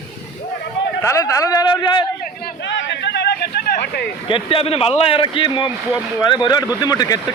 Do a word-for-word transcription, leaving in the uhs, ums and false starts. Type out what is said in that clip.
തല തല നേരെ കെട്ടിയാ പിന്നെ വള്ളം ഇറക്കി മൊ- പൊ- ഒരുപാട് ബുദ്ധിമുട്ട് കെട്ട്.